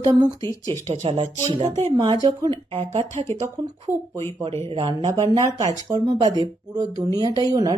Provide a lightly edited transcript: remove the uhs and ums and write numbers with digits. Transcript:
মুক্তির চেষ্টা চালাচ্ছিলাম। কলকাতায় মা যখন একা থাকে তখন খুব বই পড়ে। রান্না বান্নার কাজকর্ম বাদে পুরো দুনিয়াটাই ওনার।